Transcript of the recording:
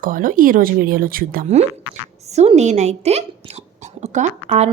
ఈరోజు వీడియోలో చూద్దాము. సో నేనైతే ఒక 6.